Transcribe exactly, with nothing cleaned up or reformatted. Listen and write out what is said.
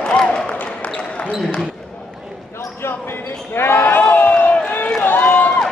Don't jump in it. Yeah.